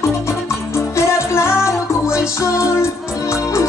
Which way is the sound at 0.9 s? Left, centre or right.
Left.